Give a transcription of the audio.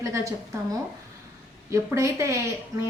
చెప్తామో, ఎప్పుడైతే నేను.